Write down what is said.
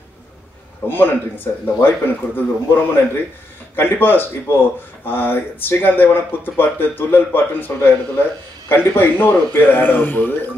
ரொம்ப நன்றிங்க சார், இந்த வாய்ப்பு எனக்கு கொடுத்தது ரொம்ப ரொம்ப நன்றி. கண்டிப்பாக இப்போது ஸ்ரீகாந்த் தேவானா குத்துப்பாட்டு துள்ளல் பாட்டுன்னு சொல்கிற இடத்துல கண்டிப்பாக இன்னொரு பேர் ஆட் ஆக போகுது.